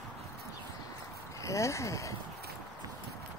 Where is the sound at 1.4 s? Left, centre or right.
Left.